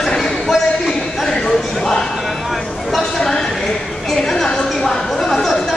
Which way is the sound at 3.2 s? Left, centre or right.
Centre.